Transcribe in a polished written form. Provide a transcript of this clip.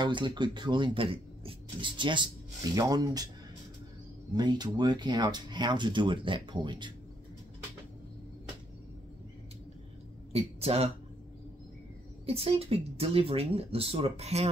With liquid cooling, but it was just beyond me to work out how to do it at that point. It seemed to be delivering the sort of power.